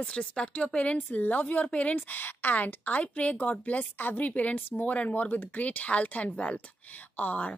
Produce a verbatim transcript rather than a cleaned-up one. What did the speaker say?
Respect your parents, love your parents, and I pray God bless every parents more and more with great health and wealth. और।